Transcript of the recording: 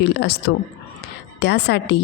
असतो. त्यासाठी.